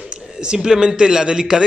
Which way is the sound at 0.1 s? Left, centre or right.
Right.